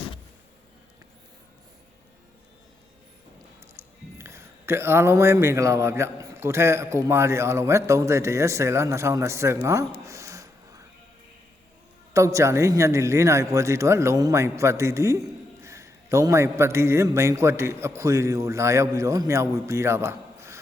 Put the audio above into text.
ကဲအားလုံးပဲမင်္ဂလာပါဗျ။ကိုထက်အကိုမတွေအားလုံးပဲ31ရက်10လ2025တောက်ကြနေညနေ4နာရီခွဲစီအတွက်လုံးမိုင်ပတ်တီတီလုံးမိုင်ပတ်တီတွေမိန်ကွက်တွေအခွေတွေကိုလာရောက်ပြီးတော့မျှဝေပေးတာပါ။